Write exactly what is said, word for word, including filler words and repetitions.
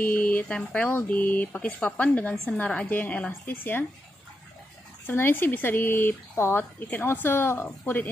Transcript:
Ditempel di pakis papan dengan senar aja yang elastis ya. Sebenarnya sih bisa di pot. You can also put it.